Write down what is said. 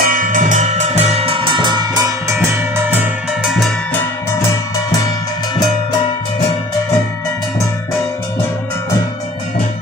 (no speech)